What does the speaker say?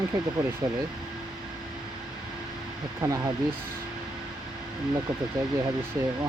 সংক্ষিপ্ত পরিসরে একখানা হাদিস উল্লেখ করতে চাই, যে হাদিসে।